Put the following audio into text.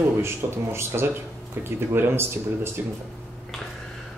Что ты можешь сказать, какие договоренности были достигнуты?